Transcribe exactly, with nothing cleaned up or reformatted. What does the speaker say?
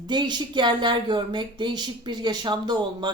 Değişik yerler görmek, değişik bir yaşamda olmak.